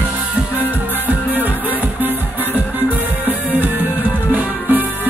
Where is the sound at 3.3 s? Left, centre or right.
Right.